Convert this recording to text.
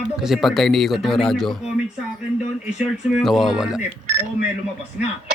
Kasi pagka iniikot mo yung radyo, Comment sa akin doon, i-search mo yung nawawala. pangalan eh. O may lumabas nga.